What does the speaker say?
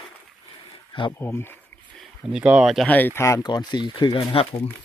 ครับผม อันนี้ก็จะให้ทานก่อน4 เครือนะครับ ผม